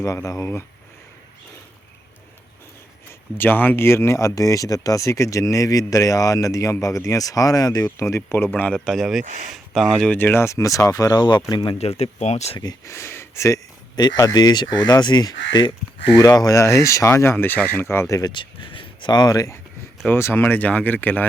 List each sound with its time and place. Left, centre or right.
0.0 s speech: left
3.3 s speech: left
7.9 s speech: left
8.4 s speech: left
8.7 s speech: centre
9.0 s speech: centre
10.2 s speech: left
12.8 s speech: left
13.9 s speech: left
16.1 s speech: left
17.3 s speech: left
18.1 s speech: left
19.0 s speech: left
20.1 s speech: left